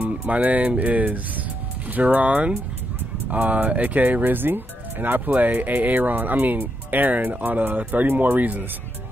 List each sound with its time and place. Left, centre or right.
0.3 s speech: right